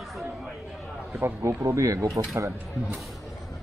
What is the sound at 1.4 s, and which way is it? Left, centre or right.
Speech, right.